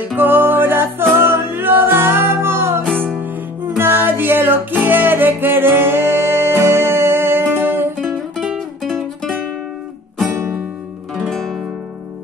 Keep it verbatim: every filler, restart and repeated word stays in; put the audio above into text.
El corazón lo damos, nadie lo quiere querer.